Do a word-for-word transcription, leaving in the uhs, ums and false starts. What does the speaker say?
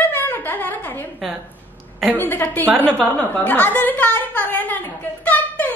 വേണട്ടോ, വേറെ കാര്യം. ആ. ഇനി എന്താ കട്ട് ചെയ്യ്? പറഞ്ഞോ പറഞ്ഞോ പറഞ്ഞോ. അതൊരു കാര്യം പറയാനാണ്. കട്ട്.